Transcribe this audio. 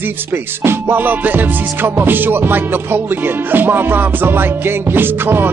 Deep space. While other MCs come up short like Napoleon, my rhymes are like Genghis Khan.